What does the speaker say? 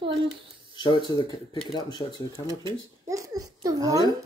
Show it to the, pick it up and show it to the camera, please. This is the one.